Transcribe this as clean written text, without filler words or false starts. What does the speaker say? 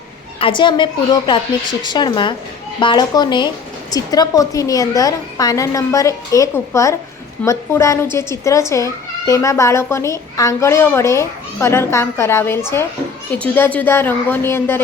આજે અમે પૂર્વ પ્રાથમિક શિક્ષણમાં બાળકોને ચિત્રપોથીની અંદર પાના નંબર 1 ઉપર મધપૂડાનું જે ચિત્ર છે તેમાં બાળકોની આંગળીઓ વડે કલરકામ કરાવેલ છે કે જુદા જુદા રંગોની અંદર.